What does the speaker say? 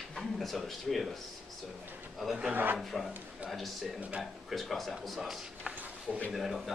And so there's three of us. So I let them ride in front, and I just sit in the back, crisscross applesauce, hoping that I don't die.